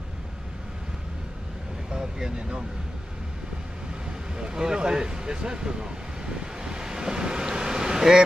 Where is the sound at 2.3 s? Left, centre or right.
Right.